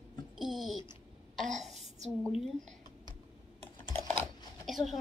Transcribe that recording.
Y azul. Esos son.